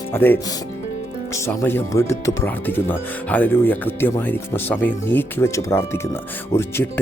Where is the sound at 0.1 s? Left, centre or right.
Centre.